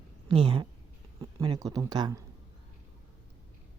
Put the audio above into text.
นี่ฮะ ไม่ได้กดตรงกลาง